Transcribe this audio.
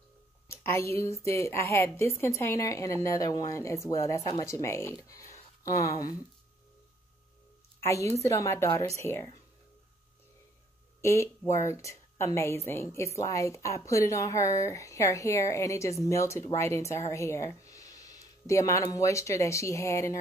I used it. I had this container and another one as well. That's how much it made. I used it on my daughter's hair. It worked amazing. It's like I put it on her hair and it just melted right into her hair. The amount of moisture that she had in her